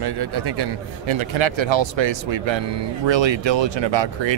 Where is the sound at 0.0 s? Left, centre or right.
Right.